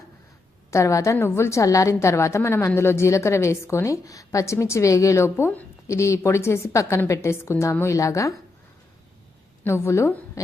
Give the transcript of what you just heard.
తర్వాత నువ్వులు చల్లారిన తర్వాత మనం అందులో జీలకర్ర వేసుకొని పచ్చిమిర్చి వేగేలోపు ఇది పొడి చేసి పక్కన పెట్టేసుకుందాము. ఇలాగా నువ్వులు.